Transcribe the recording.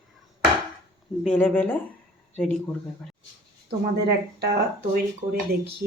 বেলে বেলে রেডি করবে। এবারে তোমাদের একটা তৈরি করে দেখিয়ে।